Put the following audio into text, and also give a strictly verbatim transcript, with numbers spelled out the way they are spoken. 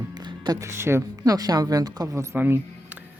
Tak się, no chciałem wyjątkowo z wami.